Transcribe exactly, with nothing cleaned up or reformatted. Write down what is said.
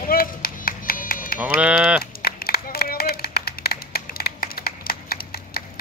頑張れ。